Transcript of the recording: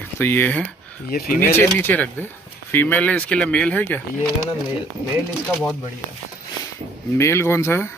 तो ये है, ये फीमेल है। नीचे रख दे। फीमेल है, इसके लिए मेल है क्या? ये है ना मेल, मेल इसका बहुत बढ़िया है। मेल कौन सा है?